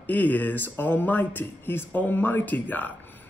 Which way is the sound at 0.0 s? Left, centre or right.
Left.